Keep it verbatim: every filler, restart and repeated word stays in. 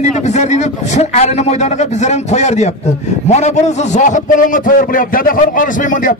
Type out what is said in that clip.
Deydi, bizlar deydi, shu Alini maydoniga bizlar ham tayyor deyapti. Mana bunisi Zohid polvonga tayyor bo'lyapti. Dadaxon olishmayman deyapti.